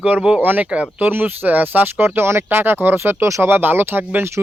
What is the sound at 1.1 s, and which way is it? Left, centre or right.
Speech, right.